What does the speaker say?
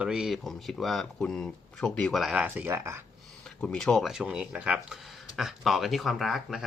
ตเตอรี่ผมคิดว่าคุณโชคดีกว่าหลายราศีแหละอ่ะ คุณมีโชคแหละช่วงนี้นะครับ อ่ะต่อกันที่ความรักนะค